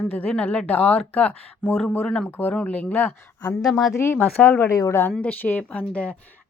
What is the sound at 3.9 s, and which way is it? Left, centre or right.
Speech, left.